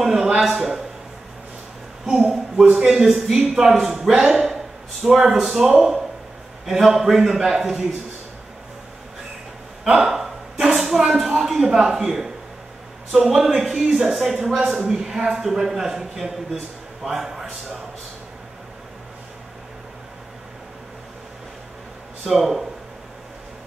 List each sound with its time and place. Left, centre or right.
0.0 s a sound: centre
2.0 s speech: centre
9.8 s speech: centre
14.6 s speech: centre
14.9 s a man's voice: centre
22.3 s speech: centre